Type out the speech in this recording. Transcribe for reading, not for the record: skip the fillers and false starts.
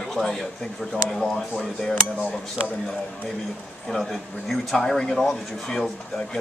Play, things were going along for you there, and then all of a sudden, maybe, you know, were you tiring at all? Did you feel get